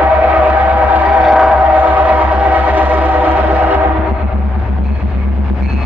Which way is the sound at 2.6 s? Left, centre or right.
Right.